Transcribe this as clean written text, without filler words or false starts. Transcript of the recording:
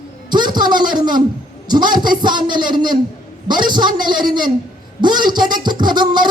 Kürt analarının, cumartesi annelerinin, barış annelerinin, bu ülkedeki kadınların.